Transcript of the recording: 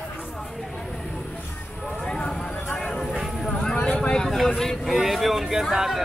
ये भी उनके साथ है।